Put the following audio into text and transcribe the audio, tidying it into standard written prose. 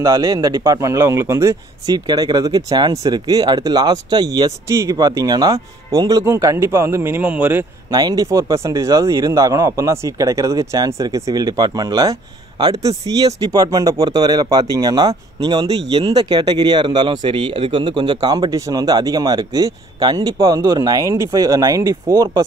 இருந்தாலே இந்த டிபார்ட்மெண்ட்டில் உங்களுக்கு வந்து சீட் கிடைக்கிறதுக்கு சான்ஸ் இருக்குது. அடுத்து லாஸ்ட்டாக எஸ்டிக்கு பார்த்தீங்கன்னா உங்களுக்கும் கண்டிப்பாக வந்து மினிமம் ஒரு 94% இருந்தாகணும். அப்போ தான் சீட் கிடைக்கிறதுக்கு சான்ஸ் இருக்குது சிவில் டிபார்ட்மெண்ட்டில். அடுத்து சிஎஸ் டிபார்ட்மெண்ட்டை பொறுத்தவரையில் பார்த்தீங்கன்னா நீங்கள் வந்து எந்த கேட்டகரியாக இருந்தாலும் சரி, அதுக்கு வந்து கொஞ்சம் காம்படிஷன் வந்து அதிகமாக இருக்குது. கண்டிப்பாக வந்து ஒரு 95 94.